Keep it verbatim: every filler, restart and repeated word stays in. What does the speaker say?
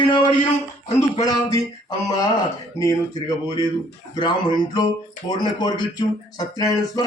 అడిగిను. అందుకు కళావతి, అమ్మా నేను తిరగబోలేదు. బ్రాహ్మణ్ ఇంట్లో పూర్ణ కోరికలిచ్చు సత్యనారాయణ స్వామి.